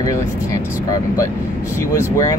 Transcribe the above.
really can't describe him, but he was wearing